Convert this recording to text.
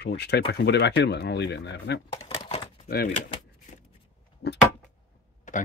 So much tape I can put it back in, but I'll leave it in there for now. There we go.